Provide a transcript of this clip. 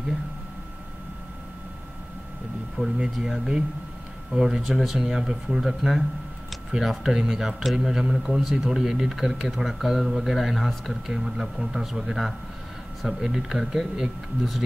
ठीक है, ये बिफोर इमेज ये आ गई और रिजोल्यूशन यहाँ पे फुल रखना है। फिर आफ्टर इमेज हमने कौन सी थोड़ी एडिट करके थोड़ा कलर वगैरह एनहांस करके, मतलब कॉन्ट्रास्ट वगैरह सब एडिट करके एक दूसरी।